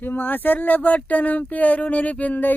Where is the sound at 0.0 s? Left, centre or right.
Left.